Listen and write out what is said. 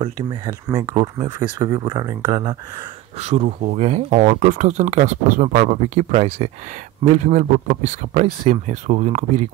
Quality में, health में, growth में, फेस पे भी पूरा रिंकल आना शुरू हो गया है। और 12,000 के आसपास में पर पपी की प्राइस है। Male female both puppies का प्राइस सेम है। सो जिनको भी।